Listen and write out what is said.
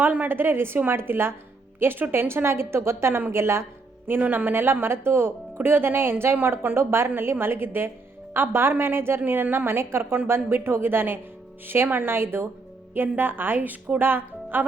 ಕಾಲ್ ಮಾಡಿದ್ರೆ ರಿಸೀವ್ ಮಾಡ್ತಿಲ್ಲ. ಎಷ್ಟು ಟೆನ್ಷನ್ ಆಗಿತ್ತು ಗೊತ್ತಾ ನಮಗೆಲ್ಲ. ನೀನು ನಮ್ಮನ್ನೆಲ್ಲ ಮರೆತು ಕುಡಿಯೋದನ್ನೇ ಎಂಜಾಯ್ ಮಾಡಿಕೊಂಡು ಬಾರ್ನಲ್ಲಿ ಮಲಗಿದ್ದೆ. ಆ ಬಾರ್ ಮ್ಯಾನೇಜರ್ ನಿನ್ನನ್ನು ಮನೆಗೆ ಕರ್ಕೊಂಡು ಬಂದು ಬಿಟ್ಟು ಹೋಗಿದ್ದಾನೆ. ಶೇಮ್ ಅಣ್ಣ ಇದು ಎಂದ ಆಯುಷ್ ಕೂಡ.